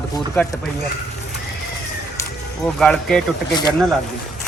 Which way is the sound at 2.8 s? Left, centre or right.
Centre.